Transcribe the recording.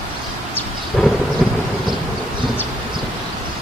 (no speech)